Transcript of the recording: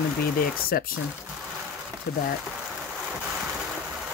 To be the exception to that.